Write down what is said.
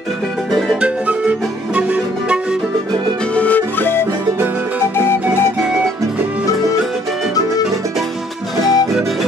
(no speech)